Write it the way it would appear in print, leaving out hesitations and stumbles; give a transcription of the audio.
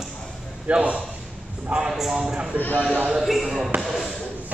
يلا، سبحانك اللهم وبحمدك، لا اله الا انت، أستغفرك.